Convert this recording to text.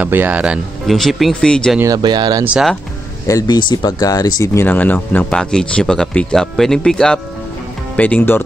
Nabayaran. Yung shipping fee, dyan nyo nabayaran sa LBC pagka-receive nyo ng package nyo pagka pick up. Pwedeng pick up, pwedeng door.